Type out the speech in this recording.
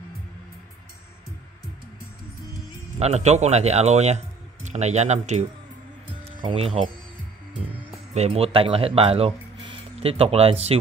Bác nào chốt con này thì alo nha. Con này giá 5 triệu, còn nguyên hộp. Về mua tặng là hết bài luôn. Tiếp tục là siêu.